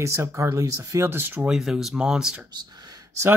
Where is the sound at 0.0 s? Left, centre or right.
Right.